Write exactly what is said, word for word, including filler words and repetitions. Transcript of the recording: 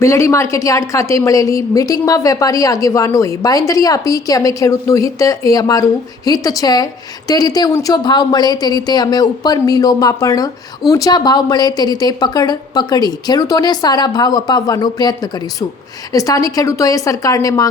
Bhildi market yard ખાતે મળેલી મીટિંગમાં વેપારી આગેવાનોએ બાંયધરી આપી કે અમે ખેડૂતનું હિત એ અમારું હિત છે, તે રીતે ઊંચો ભાવ મળે તે રીતે અમે ઉપર મિલોમાં પણ ઊંચા ભાવ મળે તે રીતે પકડ પકડી ખેડૂતોને સારા ભાવ અપાવવાનો પ્રયત્ન કરીશું. સ્થાનિક ખેડૂતોએ સરકારને માંગ.